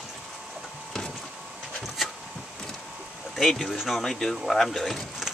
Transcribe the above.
What they do is normally do what I'm doing.